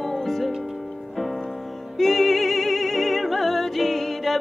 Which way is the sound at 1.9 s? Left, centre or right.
Centre.